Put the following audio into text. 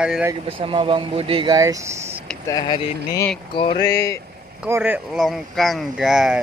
Kembali lagi bersama Bang Budi guys. Kita hari ini korek longkang guys.